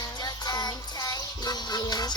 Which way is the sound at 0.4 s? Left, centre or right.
Left.